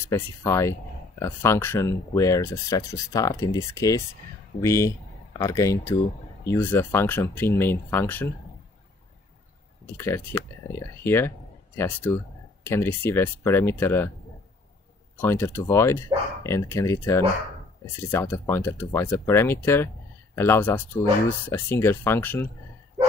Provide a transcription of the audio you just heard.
Specify a function where the thread should start. In this case, we are going to use the function printMain function declared here. It can receive as parameter a pointer to void and can return as result a pointer to void. The parameter allows us to use a single function.